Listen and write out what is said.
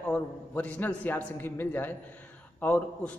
और ओरिजिनल सियार सिंघी मिल जाए और उस।